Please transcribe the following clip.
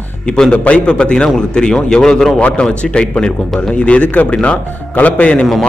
இப்போ இந்த பைப்பை பார்த்தீங்கன்னா உங்களுக்கு தெரியும் எவ்வளோ தூரம் வாட்டம் வச்சு டைட் பண்ணியிருக்கோம் பாருங்கள். இது எதுக்கு அப்படின்னா கலப்பையை நம்ம